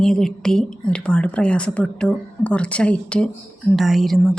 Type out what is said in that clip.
കെട്ടി ഒരുപാട് പ്രയാസപ്പെട്ടു. കുറച്ച് ഹൈറ്റ് ഉണ്ടായിരുന്നു.